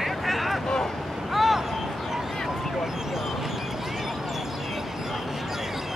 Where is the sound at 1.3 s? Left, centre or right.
Centre.